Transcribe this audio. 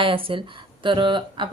असेल तर आपण.